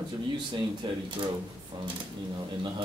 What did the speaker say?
Have you seen Teddy grow from, in the